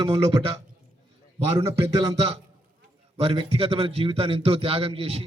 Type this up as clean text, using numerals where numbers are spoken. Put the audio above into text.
లోపట వారున్న పెద్దలంతా వారి వ్యక్తిగతమైన జీవితాన్ని ఎంతో త్యాగం చేసి.